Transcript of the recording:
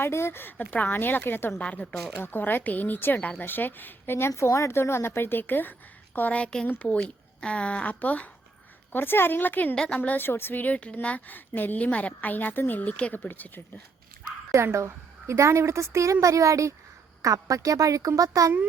പ്രാണികളൊക്കെ ഇതിനകത്തുണ്ടായിരുന്നു കേട്ടോ. കുറേ തേനീച്ച ഉണ്ടായിരുന്നു. പക്ഷേ ഞാൻ ഫോൺ എടുത്തുകൊണ്ട് വന്നപ്പോഴത്തേക്ക് കുറേയൊക്കെ അങ്ങ് പോയി. അപ്പോൾ കുറച്ച് കാര്യങ്ങളൊക്കെ ഉണ്ട്. നമ്മൾ ഷോർട്സ് വീഡിയോ ഇട്ടിരുന്ന നെല്ലിമരം, അതിനകത്ത് നെല്ലിക്കയൊക്കെ പിടിച്ചിട്ടുണ്ട്. കണ്ടോ, ഇതാണ് ഇവിടുത്തെ സ്ഥിരം പരിപാടി. കപ്പയ്ക്ക പഴുക്കുമ്പോൾ തന്നെ.